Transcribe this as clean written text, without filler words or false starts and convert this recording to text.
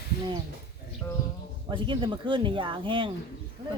แม่น เออ ว่าสิกินแต่เมื่อคืนนี่อยากแห้ง